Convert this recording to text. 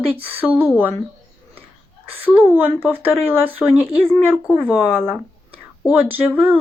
Слон. Слон, повторила Соня і зміркувала. Отже,